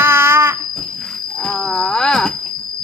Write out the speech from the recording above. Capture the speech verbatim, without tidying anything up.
Ah.